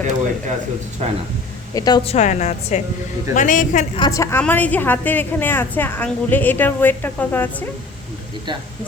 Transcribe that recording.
এটা ওয়েটটা আছে হচ্ছে 6 আনা। এটাও 6 আনা আছে। মানে এখানে আচ্ছা, আমার এই যে হাতের এখানে আছে আঙ্গুলে, এটার ওয়েটটা কত আছে? এটা?